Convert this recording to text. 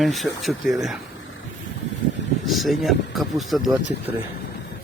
Менше 4. Синя капуста 23.